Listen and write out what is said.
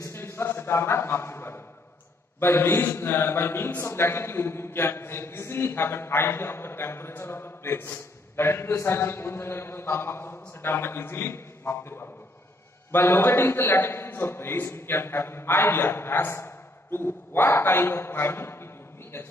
ডিস্টেন্সটা সেটা আমরা মাপতে পারি। By means of latitude, we can very easily have an idea of the temperature of a place. Latitude এর সাহায্যে কোন জায়গায় কত তাপমাত্রা হবে সেটা আমরা ইজিলি মাপতে পারবো। By locating the latitudes of place, we can have an idea as to what type of climate it would be.